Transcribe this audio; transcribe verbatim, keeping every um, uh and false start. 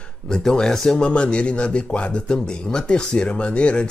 Então essa é uma maneira inadequada também. Uma terceira maneira é